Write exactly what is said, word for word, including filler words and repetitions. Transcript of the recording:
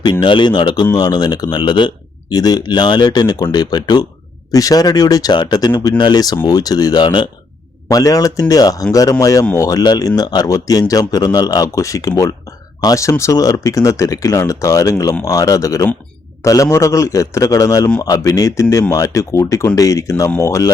പിന്നാലെ നടക്കുന്നതാണ് നിനക്ക് നല്ലത്. ഇത് ലാലേട്ടനെ കൊണ്ടേ പറ്റൂ. പിഷാരടിയുടെ ചാട്ടത്തിന് പിന്നാലെ സംഭവിച്ചത് ഇതാണ്. മലയാളത്തിന്റെ അഹങ്കാരമായ മോഹൻലാൽ ഇന്ന് അറുപത്തിയഞ്ചാം പിറന്നാൾ ആഘോഷിക്കുമ്പോൾ ആശംസകൾ അർപ്പിക്കുന്ന തിരക്കിലാണ് താരങ്ങളും ആരാധകരും. തലമുറകൾ എത്ര കടന്നാലും അഭിനയത്തിന്റെ മാറ്റ് കൂട്ടിക്കൊണ്ടേയിരിക്കുന്ന മോഹൻലാൽ.